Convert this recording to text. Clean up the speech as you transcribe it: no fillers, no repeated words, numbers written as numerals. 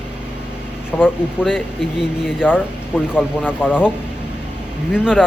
সবার উপরে এগিয়ে নিয়ে যাওয়ার পরিকল্পনা করা হোক। বিভিন্ন।